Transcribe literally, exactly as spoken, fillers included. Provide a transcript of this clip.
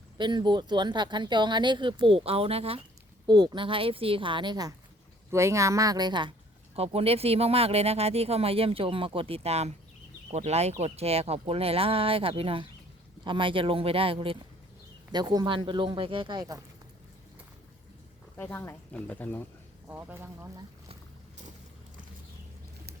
เป็นบุสวนผักคันจองอันนี้คือปลูกเอานะคะ ปลูกนะคะ FC ขานี่ค่ะ สวยงามมากเลยค่ะ ขอบคุณ FC มากๆเลยนะคะ ที่เข้ามาเยี่ยมชมมากดติดตาม กดไลค์กดแชร์ขอบคุณหลายๆค่ะพี่น้องทำไมจะลงไปได้คุณฤทธิ์เดี๋ยวคุมพันธุ์ไปลงไปใกล้ๆก่อน ไปทางไหน มันไปทางโน้น อ๋อไปทางโน้นนะ